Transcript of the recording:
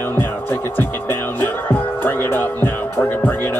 Now, take it down now. Bring it up now, bring it up.